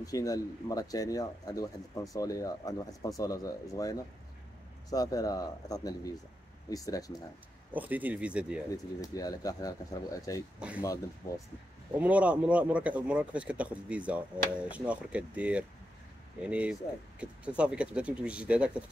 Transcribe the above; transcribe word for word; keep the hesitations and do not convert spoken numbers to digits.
مشينا المرة الثانية عند واحد القنصليه، عند واحد القنصله زوينة، صافي راه عطاتنا الفيزا ويسرات معانا. وخديتي الفيزا ديالك؟ خديت الفيزا ديالك، حنا كنشربوا اتاي مالدن في بوسطن. ومن ورا من ورا من ورا من ورا كيفاش كتاخذ الفيزا؟ آه، شنو آخر كدير؟ يعني كت- صافي كتبدا توجد هذاك.